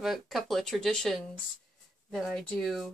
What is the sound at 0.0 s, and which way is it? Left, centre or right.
A woman's voice, centre.